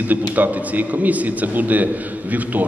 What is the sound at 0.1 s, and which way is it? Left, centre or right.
A man's voice, right.